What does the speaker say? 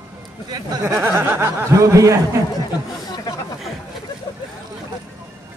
जो भी है।